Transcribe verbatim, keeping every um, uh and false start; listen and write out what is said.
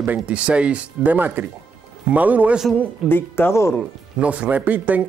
veintiséis de Macri. Maduro es un dictador, nos repiten.